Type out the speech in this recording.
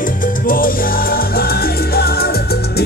Voy a bailar.